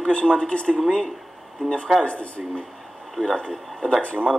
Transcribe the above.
Πιο σημαντική στιγμή, την ευχάριστη στιγμή του Ηρακλή. Εντάξει, η ομάδα.